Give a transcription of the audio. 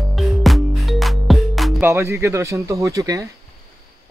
बाबा जी के दर्शन तो हो चुके हैं।